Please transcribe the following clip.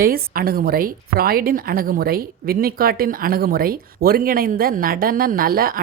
அணுகுமுறை, ஃப்ராய்டின் அணுகுமுறை, வின்னிகாட்டின் அணுகுமுறை, ஒருங்கிணைந்த நடன நல.